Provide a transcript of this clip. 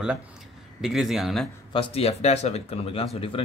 Decreasing ஆகுன்னு. First f dash of x கண்டுபிடிக்கலாம். So differentiate.